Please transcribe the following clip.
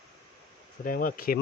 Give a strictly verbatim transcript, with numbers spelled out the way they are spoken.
แสดงว่าเข็ม